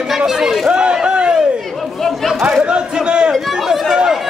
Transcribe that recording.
Hey, hey! Penalty, man!